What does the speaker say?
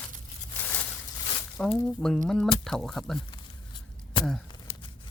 เอ้า เบิ่งมันเฒ่าครับมัน